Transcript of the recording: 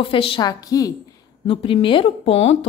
Vou fechar aqui no primeiro ponto.